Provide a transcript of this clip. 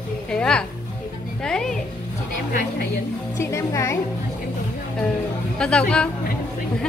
Thế à? Đấy. Chị là em gái chị Hải Yến. Chị là em gái. Em giống nhau. Ừ. Có giống không?